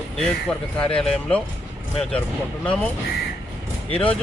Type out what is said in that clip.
నియోజకవర్గ కార్యాలయంలో మేము జరుపుకుంటున్నాము. ఈరోజు.